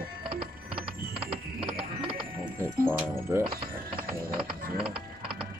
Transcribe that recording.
We'll keep playing a bit. See what happens here.